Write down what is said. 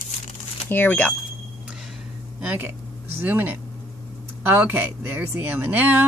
Here we go. Okay, zooming in. Okay, there's the M&M.